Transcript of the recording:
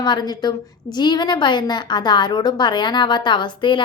അറിഞ്ഞിട്ടും ജീവനെ ഭയന്ന് അതാരോടും പറയാനാവാത്ത അവസ്ഥയിലാ.